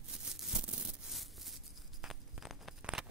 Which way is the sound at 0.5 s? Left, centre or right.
Centre.